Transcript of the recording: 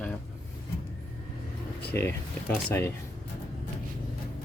นะครับ โอเคแล้วก็ใส่